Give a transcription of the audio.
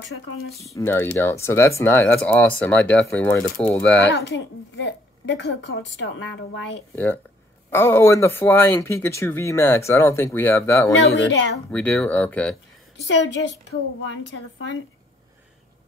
Trick on this. No, you don't. So that's nice. That's awesome. I definitely wanted to pull that. I don't think the code cards don't matter, right? Yeah. Oh, and the Flying Pikachu VMAX. I don't think we have that one either. No, we do. We do? Okay. So just pull one to the front.